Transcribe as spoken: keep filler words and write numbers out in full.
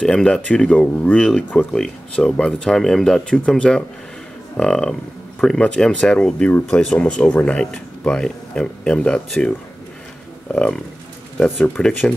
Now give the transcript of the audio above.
To M dot two to go really quickly. So by the time M dot two comes out, um, pretty much mSATA will be replaced almost overnight by M dot two. Um, that's their prediction.